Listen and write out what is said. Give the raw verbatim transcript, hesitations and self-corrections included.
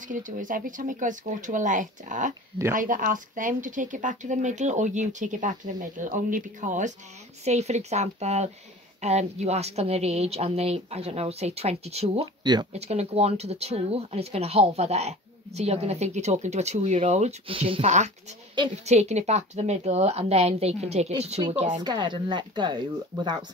You to do is every time it goes go to a letter, Yeah. either ask them to take it back to the middle or you take it back to the middle, only because, say for example, um, you ask them their age and they, I don't know, say twenty-two. Yeah. It's gonna go on to the two and it's gonna hover there. So you're gonna think you're talking to a two-year-old, which in fact, If you've taken it back to the middle and then they can take it to two If we got again. scared and let go without